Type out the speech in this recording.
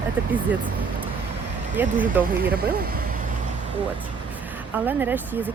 Це піздець. Я дуже довго її робила. От. Але нарешті її.